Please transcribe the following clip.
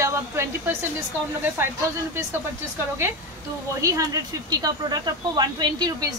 जब आप 20% डिस्काउंट लोगे, 5000 रुपीज़ का परचेस करोगे तो वही 150 का प्रोडक्ट आपको 120 रुपीज़।